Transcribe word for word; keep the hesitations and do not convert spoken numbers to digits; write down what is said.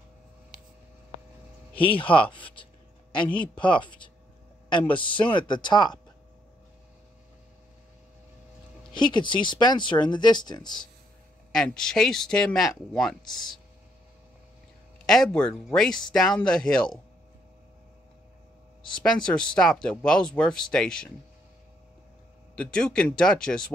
He huffed and he puffed and was soon at the top. He could see Spencer in the distance, and chased him at once. Edward raced down the hill. Spencer stopped at Wellsworth Station. The Duke and Duchess.